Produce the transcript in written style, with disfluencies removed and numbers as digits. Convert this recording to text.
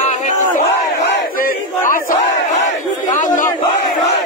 है।